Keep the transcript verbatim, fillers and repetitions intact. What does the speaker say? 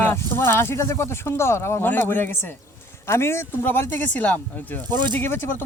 তোমার হাসিটা যে কত সুন্দর, আমার মনটা ভরে গেছে। আমি তোমরা বাড়িতে গেছিলাম, আচ্ছা। পরে ওইদিকে গেছি, পরে।